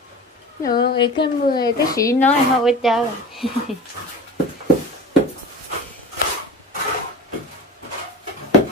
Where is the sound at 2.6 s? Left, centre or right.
Centre.